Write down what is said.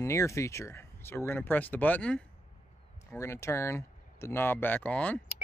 Near feature. So we're going to press the button. We're going to turn the knob back on.